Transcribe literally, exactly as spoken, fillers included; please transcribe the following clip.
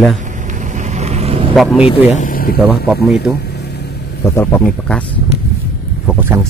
Nah, pop mie itu ya, di bawah pop mie itu, botol pop mie bekas. Fokuskan.